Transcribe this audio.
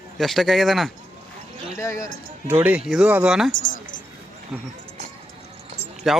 ಎಷ್ಟಕ್ಕಾಗ್ಯದಣ್ಣ ಜೋಡಿ? ಇದು ಅದು ಅಣ್ಣ? ಹಾಂ. ಯಾವ?